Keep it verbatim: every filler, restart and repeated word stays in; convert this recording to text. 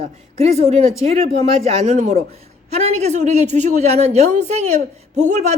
그래서 우리는 죄를 범하지 않으므로 하나님께서 우리에게 주시고자 하는 영생의 복을 받.